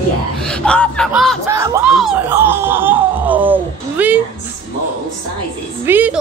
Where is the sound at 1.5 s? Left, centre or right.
Centre.